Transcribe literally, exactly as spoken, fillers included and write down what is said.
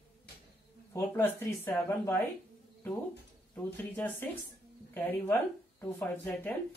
Four plus three seven by two, two three जा six, carry one, two five जा ten.